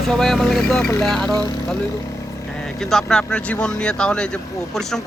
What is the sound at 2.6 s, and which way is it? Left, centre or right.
Speech, centre.